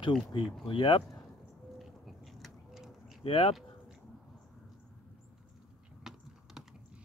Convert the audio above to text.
Two people, yep. Yep.